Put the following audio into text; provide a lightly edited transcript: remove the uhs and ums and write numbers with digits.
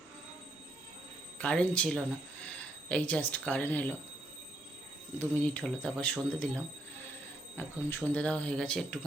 Current ছিল না, এই জাস্ট কারেন্ট এলো, 2 মিনিট হলো, তারপর সন্ধে দিলাম। এখন সন্ধে দেওয়া হয়ে গেছে, একটু।